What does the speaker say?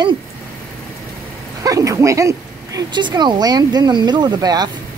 Hi, Gwen. Just gonna land in the middle of the bath.